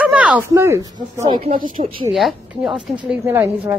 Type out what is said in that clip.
Your mouth, move. Sorry, can I just talk to you, yeah? Can you ask him to leave me alone? He's arrested.